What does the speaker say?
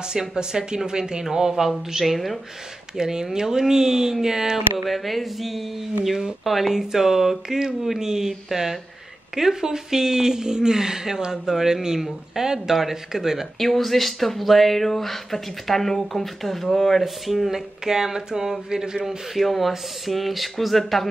Sempre a 7,99, algo do género. E olhem a minha Luninha, o meu bebezinho. Olhem só, que bonita, que fofinha. Ela adora mimo, adora, fica doida. Eu uso este tabuleiro para tipo estar no computador, assim, na cama, estão a ver um filme ou assim, escusa de estar.